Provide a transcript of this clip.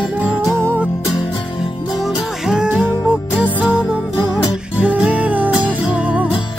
너무 행복해서 눈물이라도.